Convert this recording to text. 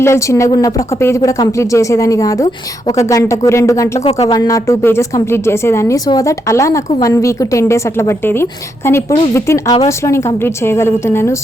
పిల్లలు చిన్నగా ఉన్నప్పుడు ఒక పేజ్ కూడా కంప్లీట్ చేసేదాన్ని కాదు. ఒక గంటకు 2 గంటలకు ఒక 1 or 2 pages complete చేసేదాన్ని. సో that అలా నాకు 1 వీక్ 10 డేస్ అట్లా పట్టేది. కానీ ఇప్పుడు విత్ ఇన్ అవర్స్లో నేను కంప్లీట్ చేయగలుగుతున్నాను.